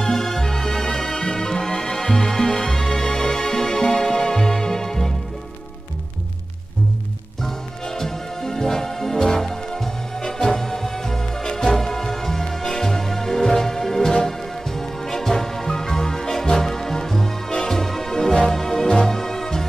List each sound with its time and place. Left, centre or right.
0.0 s music: centre
7.4 s music: centre